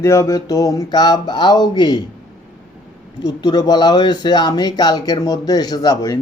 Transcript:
হবে তুম কাব আওগি। উত্তরে বলা হয়েছে আমি কালকের মধ্যে এসে যাব।